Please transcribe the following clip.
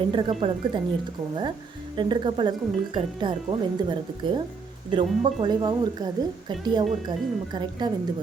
2.5 cup அளவுக்கு தண்ணி எடுத்துக்கோங்க. 2.5 கப் அளவுக்கு உங்களுக்கு கரெக்டாக இருக்கும் வெந்து வரதுக்கு. இது ரொம்ப குலைவாகவும் இருக்காது, கட்டியாகவும் இருக்காது. நம்ம கரெக்டாக வெந்து வரும்.